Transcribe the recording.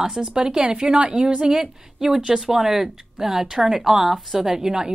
But again, if you're not using it, you would just want to turn it off so that you're not